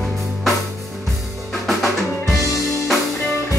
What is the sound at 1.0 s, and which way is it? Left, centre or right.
Drum kit, centre.